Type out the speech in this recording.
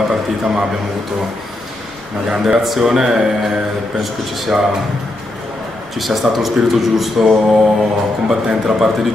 Partita, ma abbiamo avuto una grande reazione e penso che ci sia stato lo spirito giusto combattente da parte di